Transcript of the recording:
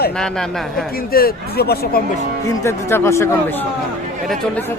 না না না, হ্যাঁ। কিনতে 200-500 কম বেশি। কিনতে 200-400 কম বেশি। এটা 40।